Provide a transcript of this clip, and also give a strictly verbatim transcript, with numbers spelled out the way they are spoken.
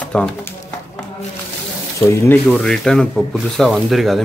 தான். ஸோ இன்றைக்கி ஒரு ரிட்டர்ன் இப்போ புதுசாக வந்திருக்கு. அதே.